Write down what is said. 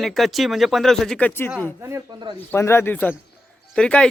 आणि कच्ची म्हणजे 15 दिवसाची कच्ची ती. जनेल 15 दिवस. 15 दिवसात. तरी काय?